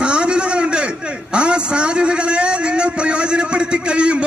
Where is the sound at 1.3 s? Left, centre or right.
Right.